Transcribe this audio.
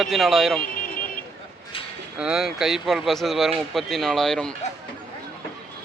34,000. கைப்பால் பசு பாருங்க, 34,000.